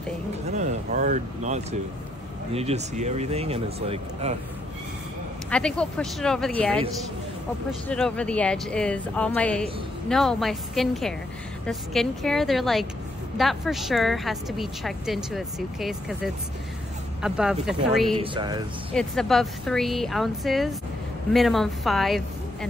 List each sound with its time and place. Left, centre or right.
0.5 s speech: right
5.5 s speech: centre
7.9 s speech: centre
17.2 s speech: centre
18.2 s speech: centre
18.9 s speech: centre